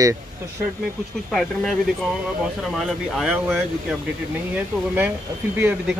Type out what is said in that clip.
तो शर्ट में कुछ कुछ पैटर्न मैं अभी दिखाऊंगा, बहुत सारा माल अभी आया हुआ है जो कि अपडेटेड नहीं है, तो वो मैं फिर भी अभी दिखा।